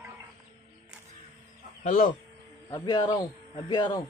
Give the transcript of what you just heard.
Hello, अभी आ रहा हूँ, अभी आ रहा हूँ।